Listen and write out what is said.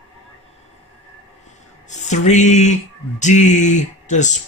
3D display.